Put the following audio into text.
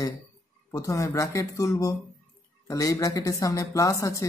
প্রথমে ব্র্যাকেট তুলব, তাহলে এই ব্র্যাকেটের সামনে প্লাস আছে।